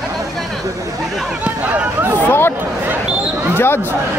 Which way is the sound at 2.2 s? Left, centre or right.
Left.